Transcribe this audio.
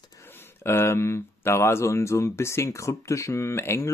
Da war so in so ein bisschen kryptischem Englisch.